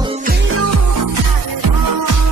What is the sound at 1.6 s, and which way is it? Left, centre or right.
Music, right.